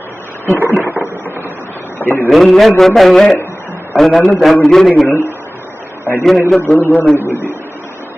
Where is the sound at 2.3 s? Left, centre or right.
Centre.